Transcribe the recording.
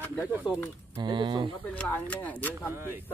เดี๋ยวจะส่งเขาเป็นไลน์แม่เดี๋ยวทำคลิป